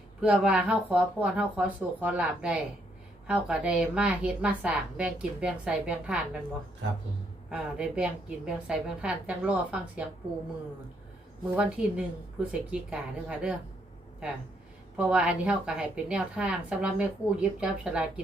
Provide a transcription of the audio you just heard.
เพื่อว่าเฮาขอพร เฮาขอโชคขอลาภได้ เฮาก็ได้มาเฮ็ดมาสร้าง แบ่งกินแบ่งใช้แบ่งทานแม่นบ่ ครับผม ได้แบ่งกินแบ่งใช้แบ่งทาน จั่งรอฟังเสียงปู่มื้อวันที่ 1 พฤศจิกาเด้อค่ะเด้อ ค่ะ เพราะว่าอันนี้เฮาก็ให้เป็นแนวทางสำหรับแม่ครูหยิบจับสลากกิน